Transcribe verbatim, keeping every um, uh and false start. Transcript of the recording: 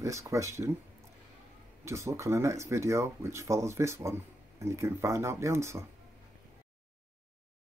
This question, just look on the next video which follows this one and you can find out the answer.